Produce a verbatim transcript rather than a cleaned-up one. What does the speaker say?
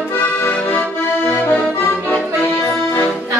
Приготовились.